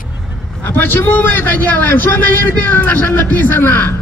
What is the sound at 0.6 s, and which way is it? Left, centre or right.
A man's voice, left.